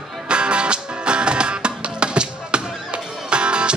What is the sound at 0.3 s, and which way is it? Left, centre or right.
Music, right.